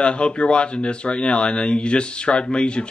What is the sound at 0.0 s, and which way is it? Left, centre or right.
Speech, left.